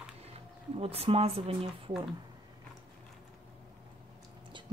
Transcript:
Вот смазывание форм.